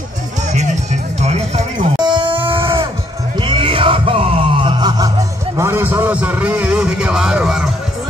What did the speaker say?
Todavía está vivo. ¡Y ojo! Mori solo se ríe, dice que bárbaro.